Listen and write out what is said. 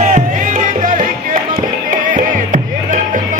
तेरे दर के मंगते।